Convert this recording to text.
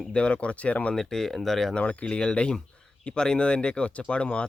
ഇതേപോലെ കുറച്ച് നേരം വന്നിട്ട് എന്താ പറയുക, നമ്മുടെ കിളികളുടെയും ഈ പറയുന്നതിന്റെയൊക്കെ ഒച്ചപ്പാട്.